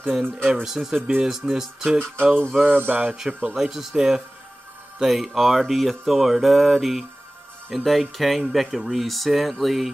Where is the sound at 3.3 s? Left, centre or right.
Centre.